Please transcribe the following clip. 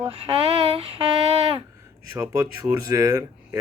ضحاها। শপথ সূর্যের।